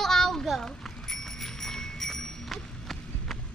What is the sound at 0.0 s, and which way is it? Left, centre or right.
Bicycle bell, centre.